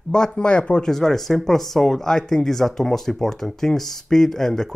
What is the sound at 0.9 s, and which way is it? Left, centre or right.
Speech, centre.